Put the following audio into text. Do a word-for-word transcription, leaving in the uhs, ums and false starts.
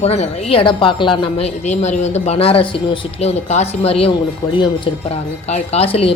போனால் நிறைய இடம் பார்க்கலாம் நம்ம. இதே மாதிரி வந்து பனாரஸ் யூனிவர்சிட்டியில் வந்து காசி மாதிரியே உங்களுக்கு வடிவமைச்சிருப்பாங்க. கா காசியில்.